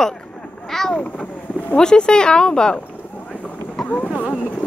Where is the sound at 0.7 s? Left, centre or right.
Centre.